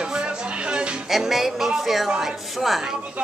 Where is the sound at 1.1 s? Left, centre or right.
Centre.